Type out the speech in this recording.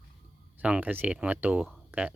ช่องเกษตรหัวโตก็